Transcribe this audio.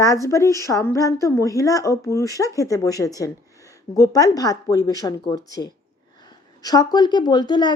রাজবাড়ির সম্ভ্রান্ত মহিলা ও পুরুষরা খেতে বসেছেন। গোপাল ভাত পরিবেশন করছে। সকলকে বলতে।